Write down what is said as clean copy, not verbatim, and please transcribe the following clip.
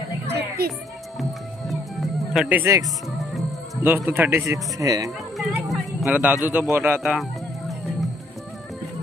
36। दोस्तों 36 है। मेरा दादू तो बोल रहा था।